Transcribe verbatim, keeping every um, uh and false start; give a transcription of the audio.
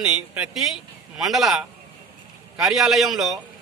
ప్రతి మండల కార్యాలయంలో.